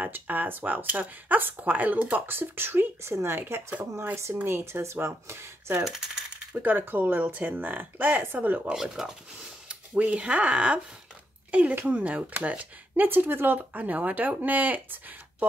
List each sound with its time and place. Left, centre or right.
0.0 s speech: right
5.8 s coin: centre
6.5 s speech: right
8.7 s speech: centre
9.7 s speech: right
13.6 s speech: right